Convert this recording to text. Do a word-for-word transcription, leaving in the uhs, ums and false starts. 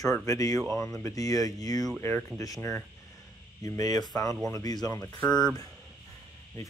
Short video on the Midea U air conditioner. You may have found one of these on the curb. If